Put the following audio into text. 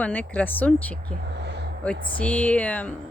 Вони красунчики. Оці.